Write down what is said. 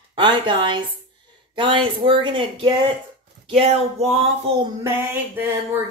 All right, guys. Guys, we're going to get a waffle made. Then we're